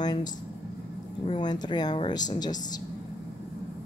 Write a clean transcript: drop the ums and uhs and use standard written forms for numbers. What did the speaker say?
Rewind 3 hours and just.